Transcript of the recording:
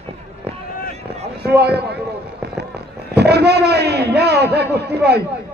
छोड़ दो भाई, या से कुश्ती भाई।